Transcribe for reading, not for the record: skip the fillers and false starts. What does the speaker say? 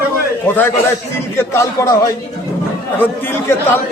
কথায় কথায় তিলকে তাল করা হয়। এখন তিলকে তাল।